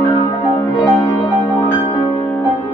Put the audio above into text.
(no speech)